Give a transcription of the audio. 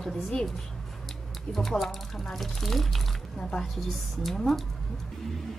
Adesivos. E vou colar uma camada aqui na parte de cima.